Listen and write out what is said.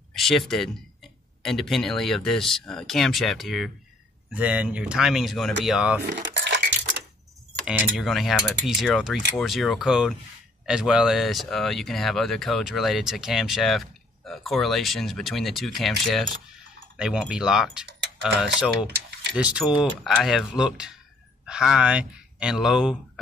shifted independently of this camshaft here, then your timing is going to be off, and you're going to have a P0340 code, as well as you can have other codes related to camshaft correlations between the two camshafts. They won't be locked. So this tool, I have looked high and low.